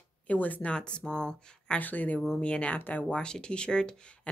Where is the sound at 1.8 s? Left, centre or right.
Left.